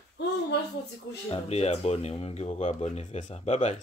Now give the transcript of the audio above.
Oh, m al fè yon ti kouche. Pa bliye abòne, ou menm ki poko abòne fè sa. Bye bye.